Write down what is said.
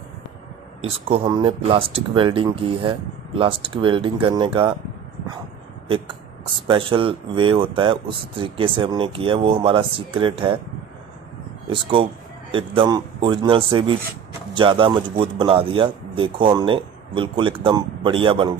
इसको हमने plastic welding की है। प्लास्टिक वेल्डिंग करने का एक स्पेशल वे होता है, उस तरीके से हमने किया है, वो हमारा सीक्रेट है। इसको एकदम ओरिजिनल से भी ज़्यादा मजबूत बना दिया। देखो हमने बिल्कुल एकदम बढ़िया बन गया।